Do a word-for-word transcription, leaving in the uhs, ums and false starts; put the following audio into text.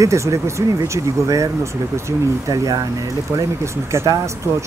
Sulle questioni invece di governo, sulle questioni italiane, le polemiche sul catasto.